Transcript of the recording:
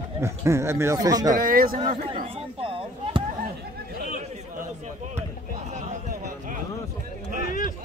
É melhor fechar. É esse, é melhor fechar.